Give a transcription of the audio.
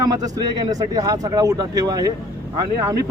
कामाचं श्रेय घेण्यासाठी हा सगळा उठाठेव आहे आणि आम्ही.